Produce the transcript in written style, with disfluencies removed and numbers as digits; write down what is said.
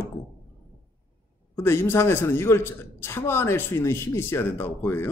근데 임상에서는 이걸 참아낼 수 있는 힘이 있어야 된다고 보여요.